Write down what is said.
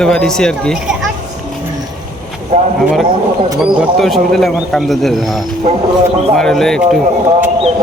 পারিছি আর কি। আমার ধরতে অসুবিধা হলে আমার কান্দে হ্যাঁ, আমার হলে একটু।